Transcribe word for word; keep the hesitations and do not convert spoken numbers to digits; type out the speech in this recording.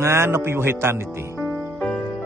Ngan no piuhitan iti.